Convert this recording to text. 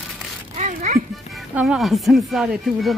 Ama Ama alsan ısrar etti. Buradan.